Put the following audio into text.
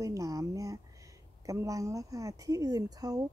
หนามเนี่ย กำลังแล้วค่ะ ที่อื่นเขา